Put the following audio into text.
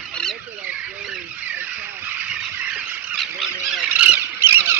I look at our players, our cast, I don't know.